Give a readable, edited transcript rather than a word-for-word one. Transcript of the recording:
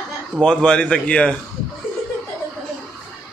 बहुत भारी तकिया है।